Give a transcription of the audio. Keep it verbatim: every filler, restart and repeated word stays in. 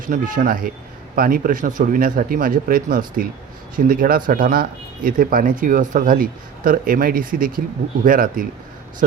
भीषण आहे. पाणी प्रश्न सोडविण्यासाठी माझे प्रयत्न असतील. शिंदखेडा सटाणा येथे पाण्याची व्यवस्था झाली तर M I D C देखील उभ्या राहतील.